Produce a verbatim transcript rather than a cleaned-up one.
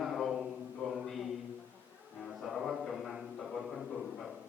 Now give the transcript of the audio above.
รงค์ดวงดี สารวัตรกำนันตำบลบ้านตุ่นครับ